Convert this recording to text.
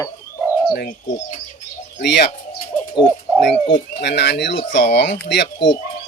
หนึ่งกุก เรียก กุกหนึ่งกุกนานๆนี้หลุดสองเรียกกุก